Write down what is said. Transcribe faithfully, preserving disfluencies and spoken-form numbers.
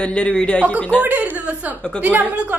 വലിയൊരു വീഡിയോ ആക്കി പിന്നെ ഒക്കെ കൂടി ഒരു ദിവസം പിന്നെ ഒക്കെ കൂടി. നമ്മൾ.